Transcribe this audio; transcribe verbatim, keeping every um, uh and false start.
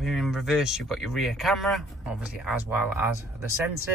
Here in reverse, you've got your rear camera, obviously, as well as the sensor.